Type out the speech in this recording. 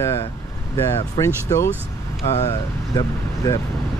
The French toast, the